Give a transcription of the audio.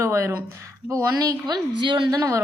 ஆயிரும். அப்போ one equal ஜீரோன்னு தானே வரும்.